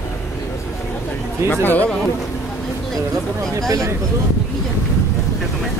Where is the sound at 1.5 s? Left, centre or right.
Left.